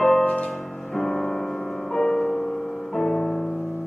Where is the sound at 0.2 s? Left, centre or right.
Left.